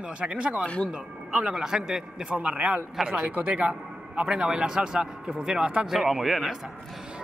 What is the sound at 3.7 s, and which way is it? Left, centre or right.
A man's voice, right.